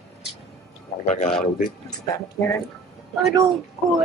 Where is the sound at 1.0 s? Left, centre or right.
Left.